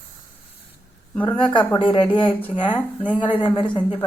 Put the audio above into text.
முருங்கைக்காய் பொடி ரெடி ஆயிடுச்சுங்க. நீங்களும் இதேமாரி செஞ்சு.